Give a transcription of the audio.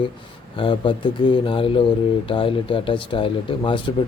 10க்கு 4ல் ஒரு toilet, attach toilet, master bed.